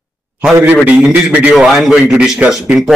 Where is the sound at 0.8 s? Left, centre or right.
Centre.